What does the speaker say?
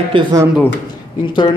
Pesando em torno